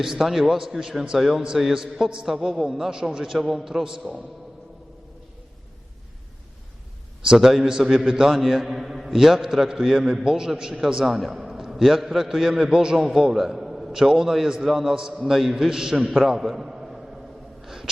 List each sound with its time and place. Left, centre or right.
0.0 s a man's voice: centre
7.3 s a man's voice: centre
17.6 s a sound: centre